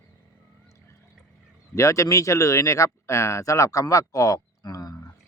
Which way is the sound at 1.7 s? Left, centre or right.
Left.